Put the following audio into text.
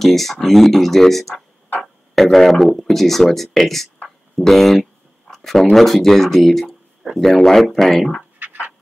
Case, u is just a variable, which is what? X. Then from what we just did, then y prime.